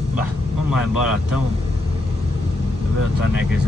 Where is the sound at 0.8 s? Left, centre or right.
Left.